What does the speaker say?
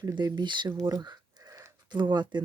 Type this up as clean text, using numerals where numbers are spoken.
Людей більше ворог впливати.